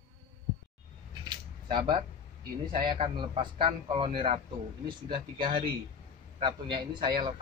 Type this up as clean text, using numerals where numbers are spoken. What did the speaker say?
Sahabat, ini saya akan melepaskan koloni ratu. Ini sudah 3 hari. Ratunya ini saya letakkan.